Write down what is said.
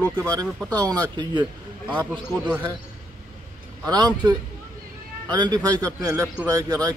के बारे में पता होना चाहिए। आप उसको जो है आराम से आइडेंटिफाई करते हैं, left to right या राइट।